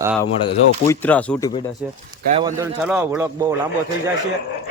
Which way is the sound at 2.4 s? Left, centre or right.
Centre.